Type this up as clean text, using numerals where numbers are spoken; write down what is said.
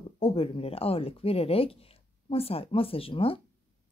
O bölümlere ağırlık vererek masajımı.